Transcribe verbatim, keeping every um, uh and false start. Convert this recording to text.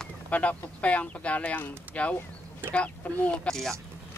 Pada pepeng pegalang jauh ka temu ka dia.